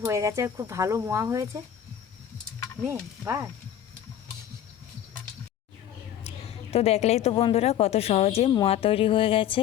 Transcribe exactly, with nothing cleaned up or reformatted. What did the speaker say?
হয়ে গেছে, খুব ভালো মোয়া হয়েছে। নে বার। তো দেখলেই তো বন্ধুরা কত সহজে মোয়া তৈরি হয়ে গেছে।